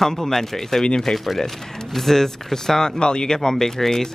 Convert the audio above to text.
Complimentary, so we didn't pay for this. This is croissant. Well, you get one bakery.